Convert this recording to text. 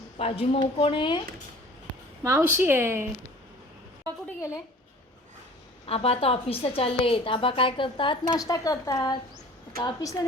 पाजू माऊ कोण आहे? मावशी आहे. आबा कुठे गेले? आबा आता ऑफिसला चाललेत. आबा काय करतात? नाश्ता करतात. आता ऑफिसला.